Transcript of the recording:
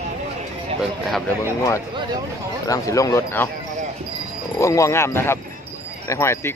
เบิ่งนะครับ เดี๋ยวเบิ่งงัวกำลังสิลงรถ เอา โอ้ งัวงามนะครับ นายฮ้อยติ๊ก